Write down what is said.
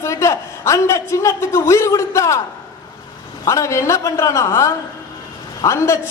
சொல்லிட்டு அந்த சின்னத்துக்கு உயிர் கொடுத்தார். ஆனா இவன் என்ன பண்றானா, அந்த